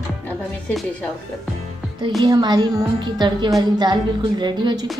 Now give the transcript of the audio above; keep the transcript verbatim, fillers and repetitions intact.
अब हम इसे डिश आउट करते हैं। तो ये हमारी मूंग की तड़के वाली दाल बिल्कुल रेडी हो चुकी।